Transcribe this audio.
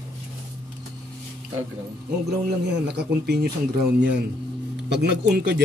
Ah, ground. Oh, ground lang yan. Naka-continuous ang ground yan. Pag nag-on ka dyan,